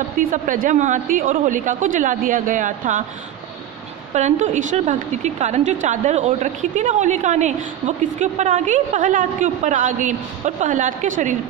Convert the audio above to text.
थी, सब प्रजा वहाँ थी और होलिका को जला दिया गया था। परंतु ईश्वर भक्ति के कारण जो चादर ओढ़ रखी थी ना होलिका ने, वो किसके ऊपर आ गई? प्रहलाद के ऊपर आ गई और प्रहलाद के शरीर।